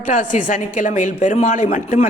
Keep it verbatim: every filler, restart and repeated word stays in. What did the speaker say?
புரட்டாசி சனிக்கிழமையில் பெருமாளை மட்டுமல்ல.